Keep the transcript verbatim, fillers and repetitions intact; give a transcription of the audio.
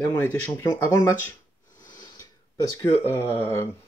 Même on a été champion avant le match. Parce que euh,